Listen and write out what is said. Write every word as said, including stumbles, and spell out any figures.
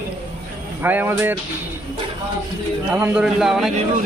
ভাই আমাদের আলহামদুলিল্লাহ অনেক।